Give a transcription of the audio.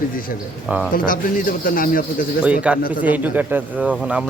Piece হিসাবে। তাহলে তো আপনি নিতে পারতেন না, আমি আপনার কাছে ওই কাট পিসে এইটুকু একটা তখন আমরা।